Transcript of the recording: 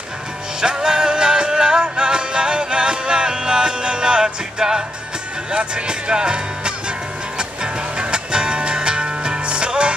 Sha la la la la la la la la la la ti da, la ti da. So.